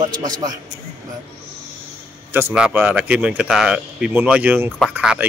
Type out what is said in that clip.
ច្បាស់ច្បាស់បាទ។ ចុះសម្រាប់តែគេមានគិតថាពីមុនមកយើងខ្វះខាតអី?